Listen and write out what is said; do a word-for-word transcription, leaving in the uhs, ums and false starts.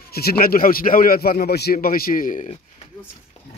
شد مع الحول، شد الحولي عند فاطمة، باغي شي باغي شي.